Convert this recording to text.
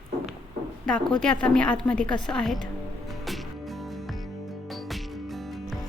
दाखवते आता मी आतमध्ये कसं आहेत.